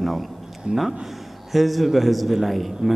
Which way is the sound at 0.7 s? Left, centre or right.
Right.